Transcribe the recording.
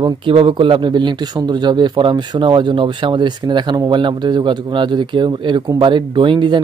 এবং কীভাবে করলে আপনি বিল্ডিংটি সৌন্দর্য হবে পরামর্শ নেওয়ার জন্য অবশ্যই আমাদের স্ক্রিনে দেখানো মোবাইল নাম্বারটিতে যোগাযোগ করুন। আর যদি কেউ এরকম বাড়ির ড্রয়িং ডিজাইন